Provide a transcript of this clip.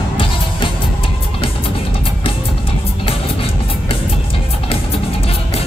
(no speech)